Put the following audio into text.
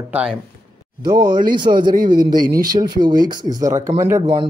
Time. Though early surgery within the initial few weeks is the recommended one